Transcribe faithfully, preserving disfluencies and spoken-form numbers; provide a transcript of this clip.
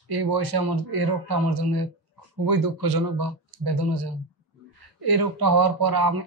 এই বয়সে আমার এই রোগটা আমার জন্য খুবই দুঃখজনক বা বেদনাজনক। এই রোগটা হওয়ার পর আমি।